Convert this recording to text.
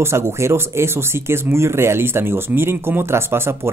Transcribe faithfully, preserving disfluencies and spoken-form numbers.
Los agujeros, eso sí que es muy realista, amigos. Miren cómo traspasa por